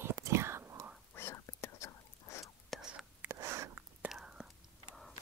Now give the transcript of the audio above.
Iniziamo subito, subito, subito, subito, subito.